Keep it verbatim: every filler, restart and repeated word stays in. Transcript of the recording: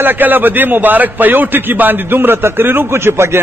کله کله به دې مبارک په یو ټکي باندې دومره تقریر وکړو چې په.